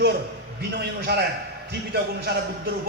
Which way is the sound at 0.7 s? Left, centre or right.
Right.